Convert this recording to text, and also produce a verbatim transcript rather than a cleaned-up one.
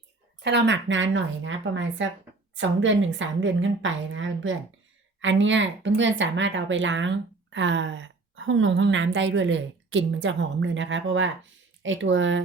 ถ้าเราหมักนานหน่อยนะ ประมาณสักสองเดือนถึงสามเดือนขึ้นไปนะเพื่อนๆ อันเนี้ยเพื่อนๆสามารถเอาไปล้าง ห้องนงห้องน้ำได้ด้วยเลยกลิ่นมันจะหอมเลยนะคะ เพราะว่าไอตัว